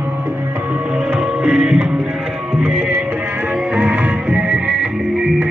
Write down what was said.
(no speech)